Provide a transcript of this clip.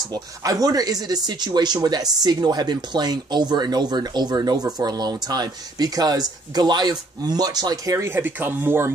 I wonder, is it a situation where that signal had been playing over and over and over and over for a long time? Because Goliath, much like Harry, had become more and